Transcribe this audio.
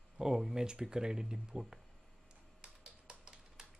Oh, image picker I didn't import.